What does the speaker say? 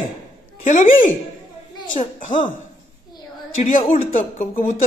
खेलोगी? हाँ, चिड़िया उड़ तब कबूतर।